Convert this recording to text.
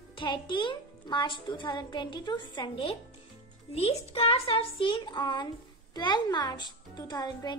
13 March 2022 Sunday. Least cars are seen on 12 March 2022.